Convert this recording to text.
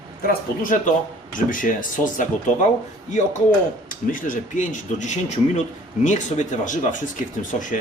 Teraz poduszę to, żeby się sos zagotował i około, myślę, że 5 do 10 minut niech sobie te warzywa wszystkie w tym sosie.